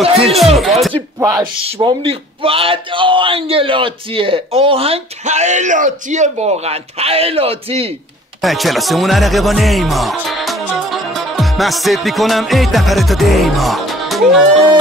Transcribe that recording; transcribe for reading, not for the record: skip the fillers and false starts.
کوکتل چیه؟ حاجی پشمام ریخت. بعد آهنگ لاتیه، آهنگ ته لاتیه، واقعا ته لاتی. کلاسمون عرقه با نیما، مستت می‌کنم عید نپره تا دیما.